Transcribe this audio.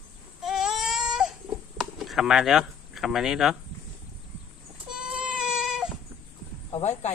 ขับมาเดี๋ยวขับมานี่เดี๋ยว เอาไว้ไกล